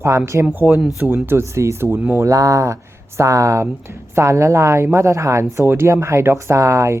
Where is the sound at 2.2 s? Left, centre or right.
Right.